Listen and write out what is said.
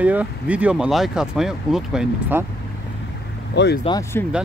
Videoma like atmayı unutmayın lütfen. O yüzden şimdiden